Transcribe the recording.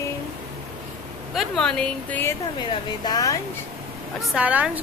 Good morning. तो ये था मेरा वेदांश और सारांश।